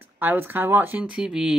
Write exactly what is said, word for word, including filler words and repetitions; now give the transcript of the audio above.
I was kind of watching T V.